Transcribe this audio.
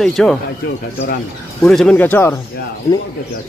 Hijau. Hijau gacoran. Udah jamin gacor. Ya, ini.